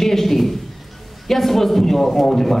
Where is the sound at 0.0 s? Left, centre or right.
Centre.